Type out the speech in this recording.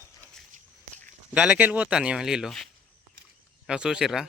గలకెళ్ళి పోతాను నీళ్ళు చూసిర్రా.